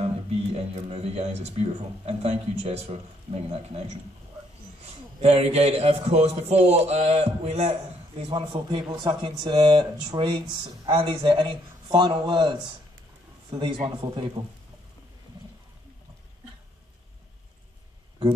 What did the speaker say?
To be in your movie, guys. It's beautiful. And thank you, Chess, for making that connection. Very good. Of course, before we let these wonderful people tuck into their treats, Andy, is there any final words for these wonderful people? Good.